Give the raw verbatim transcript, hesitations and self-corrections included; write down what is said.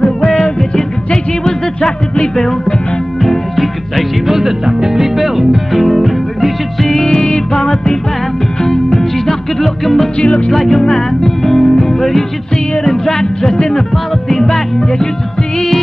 The world, yes, you could say she was attractively built. Yes, you could say she was attractively built. Well, you should see Polythene Pam. She's not good looking, but she looks like a man. Well, you should see her in drag, dressed in a polythene bag. Yes, you should see.